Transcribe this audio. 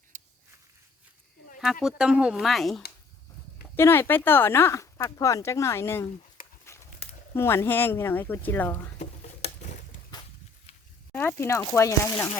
หาขุดตำห่มใหม่ จะหน่อยไปต่อเนาะ พักผ่อนจักหน่อยหนึ่ง ม่วนแฮงพี่น้องเอ้ย ขุดจิหล่อ พี่น้อง ควายอยู่นะพี่น้อง